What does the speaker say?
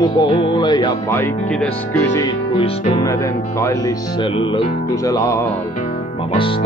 Poole ja vaikides küsid, kuis tunned end kallis sel õhtusel ajal. Ma vastan.